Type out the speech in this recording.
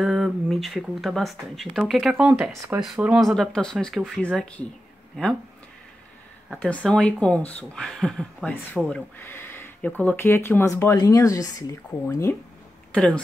Me dificulta bastante. Então, o que que acontece? Quais foram as adaptações que eu fiz aqui, né? Atenção aí, cônsul. Quais foram? Eu coloquei aqui umas bolinhas de silicone.